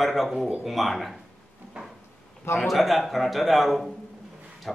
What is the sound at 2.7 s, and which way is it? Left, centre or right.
Speech, centre.